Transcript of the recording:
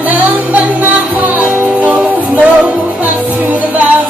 Love, but my heart can overflow, pass through the vows.